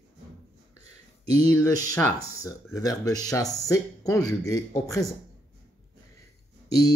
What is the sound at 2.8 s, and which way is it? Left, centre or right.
Speech, centre.